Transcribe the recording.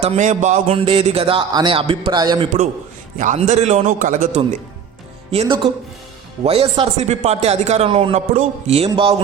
గతమే బాగుండేది కదా అనే అభిప్రాయం ఇప్పుడు అందరిలోనూ కలుగుతుంది. ఎందుకు? వైఎస్ఆర్సీపీ పార్టీ అధికారంలో ఉన్నప్పుడు ఏం బాగుండేది?